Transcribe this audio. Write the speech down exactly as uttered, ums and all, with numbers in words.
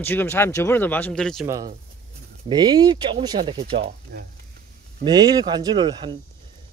지금 사장님 저번에도 말씀드렸지만 매일 조금씩 한다 했죠. 네. 매일 관주를 한.